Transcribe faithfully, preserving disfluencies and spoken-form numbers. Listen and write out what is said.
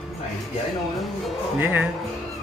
Cái này dễ nuôi lắm. Vậy hả?